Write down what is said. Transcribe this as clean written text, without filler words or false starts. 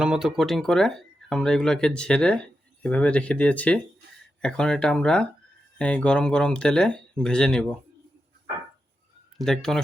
মতো কোটিং করে আমরা এগুলোকে ঝেড়ে এভাবে রেখে দিয়েছি। এখন এটা আমরা এই গরম গরম তেলে ভেজে নিব। দেখতে অনেক।